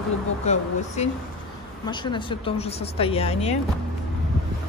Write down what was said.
Глубокая осень. Машина все в том же состоянии.